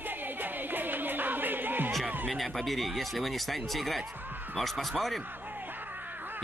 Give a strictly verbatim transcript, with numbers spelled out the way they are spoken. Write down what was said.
Черт меня побери, если вы не станете играть. Может, поспорим?